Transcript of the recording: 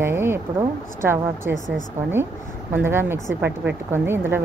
ఇప్పుడు stove off చేసేసుకొని ముందుగా మిక్సీ పట్టి పెట్టుకుంది. ఇందులో.